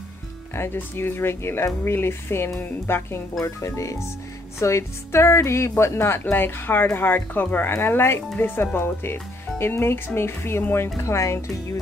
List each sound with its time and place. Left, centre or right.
0.6 s speech: left